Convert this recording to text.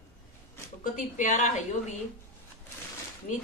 तो कति प्यारा है यो भी। नीचे।